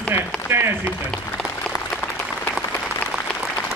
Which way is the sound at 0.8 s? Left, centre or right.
Centre.